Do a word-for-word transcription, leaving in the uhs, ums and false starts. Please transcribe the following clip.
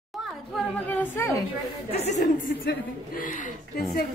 What? What am I gonna say? This is this.